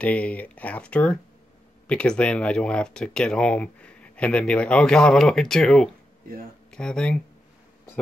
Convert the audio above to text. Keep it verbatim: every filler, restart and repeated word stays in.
day after, because then I don't have to get home and then be like, oh god, what do I do? Yeah. Kind of thing.